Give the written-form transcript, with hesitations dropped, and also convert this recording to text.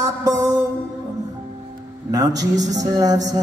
Now Jesus loves her.